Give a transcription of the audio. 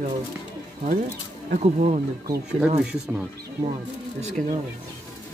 هذا اكو بهولندا بكون. أدري شو اسمه. ما أدري بس كناري.